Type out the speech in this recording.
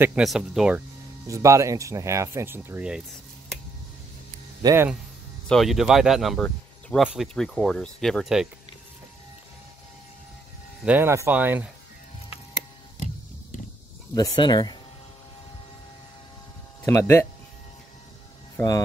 Thickness of the door, which is about 1.5 inches, 1 3/8 inches. Then, so you divide that number, it's roughly 3/4, give or take. Then I find the center to my bit from